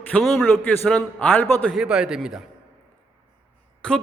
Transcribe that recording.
경험을 얻기 위해서는 알바도 해봐야 됩니다.